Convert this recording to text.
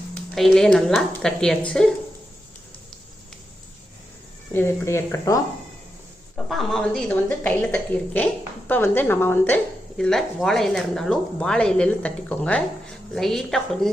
கையிலேயே நல்லா தட்டியாச்சு. இது இப்படி இருக்கட்டும். இப்போ அம்மா வந்து இதை வந்து கையில் தட்டியிருக்கேன். இப்போ வந்து நம்ம வந்து இதில் வாழை இலை இருந்தாலும் வாழை இலையில் தட்டிக்கோங்க. லைட்டாக கொஞ்சம்.